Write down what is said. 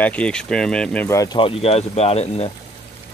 Wacky experiment. Remember, I taught you guys about it in the